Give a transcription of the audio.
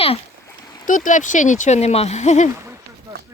Тут вообще нічого нема.